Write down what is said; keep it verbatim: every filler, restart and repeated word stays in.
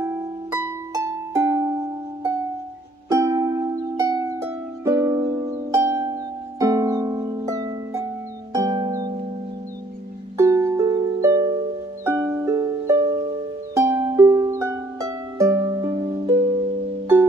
(no speech)